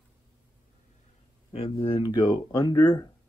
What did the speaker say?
And then go under.